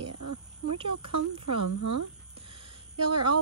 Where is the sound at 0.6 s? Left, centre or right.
Centre.